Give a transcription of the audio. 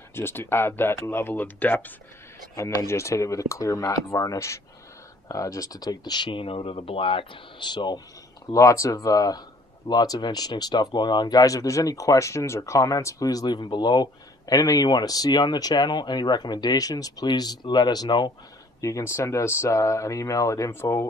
just to add that level of depth, and then just hit it with a clear matte varnish just to take the sheen out of the black. So lots of interesting stuff going on. Guys, if there's any questions or comments, please leave them below. Anything you want to see on the channel, any recommendations, please let us know. You can send us an email at info.